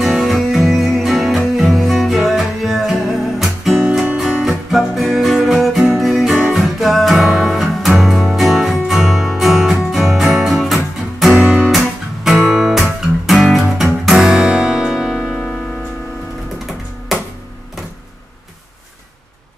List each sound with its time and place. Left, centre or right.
0.0 s music: centre
4.2 s guitar: centre
11.3 s music: centre
11.7 s music: centre
15.1 s music: centre